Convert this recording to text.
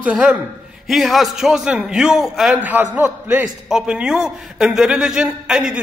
To Him. He has chosen you and has not placed upon you in the religion any.